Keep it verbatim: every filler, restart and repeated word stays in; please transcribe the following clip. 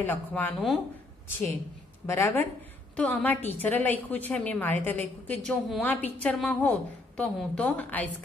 લખવાનું છે, બરાબર? તો આમાં ટીચરે લખ્યું છે, મેં મારે ત્યાં લખ્યું કે જો હું આ પિક્ચરમાં હોઉં તો હું તો આઈસ્ક્રીમ.